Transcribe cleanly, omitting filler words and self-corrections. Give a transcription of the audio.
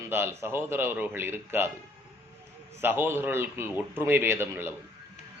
இருந்தால் சகோதர உறவுகள் இருக்காது. சகோதரர்களுக்குள் ஒற்றுமை பேதம் நிலவும்.